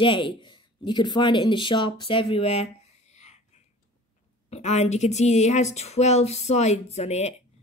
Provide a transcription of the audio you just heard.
Day. You could find it in the shops everywhere. And you can see it has 12 sides on it.